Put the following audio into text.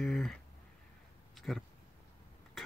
It's got a